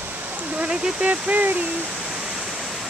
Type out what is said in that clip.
You want to get that birdie?